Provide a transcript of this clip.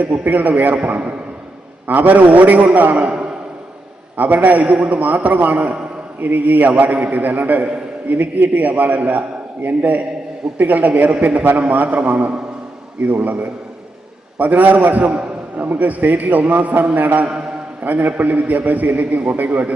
കുട്ടികളുടെ വിയർപ്പാണ്. അവർ ഓടിക്കൊണ്ടാണ്, അവരുടെ ഇതുകൊണ്ട് മാത്രമാണ് എനിക്ക് ഈ അവാർഡ് കിട്ടിയത്. അല്ലാണ്ട് എനിക്ക് കിട്ടിയ അവാർഡല്ല, എൻ്റെ കുട്ടികളുടെ വിയർപ്പിൻ്റെ ഫലം മാത്രമാണ് ഇതുള്ളത്. 16 വർഷം നമുക്ക് സ്റ്റേറ്റിൽ ഒന്നാം സ്ഥാനം നേടാൻ കാഞ്ഞിരപ്പള്ളി വിദ്യാഭ്യാസ ജില്ലയ്ക്കും കോട്ടയ്ക്കുമായിട്ട്.